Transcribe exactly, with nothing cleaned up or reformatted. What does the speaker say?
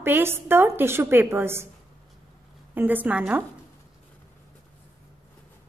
Paste the tissue papers in this manner.